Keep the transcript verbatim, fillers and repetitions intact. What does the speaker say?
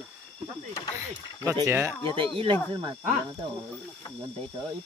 Có trẻ. Giờ thì ít lên mà nó đâu nhận để trở ít.